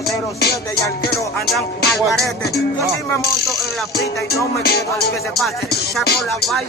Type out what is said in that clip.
07 y arquero andan al garete. Yo sí me monto en la pista y no me quedo al que se pase. Saco la vaina.